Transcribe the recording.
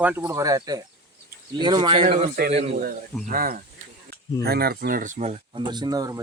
ಹೊಂಟು ಬಿಡು ಬರೇ ಅಟ್ಟೆ. ಇಲ್ಲಿ ಏನು ಮಾಯ. ಹಾಂ, ಹೆಂಗೆ ಅರ್ಥ ನೋಡ್ರಿ ಸ್ಮೆಲ್ ಒಂದು ವರ್ಷದಿಂದ ಅವ್ರ.